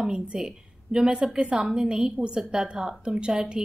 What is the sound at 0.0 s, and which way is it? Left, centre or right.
A woman's voice, centre.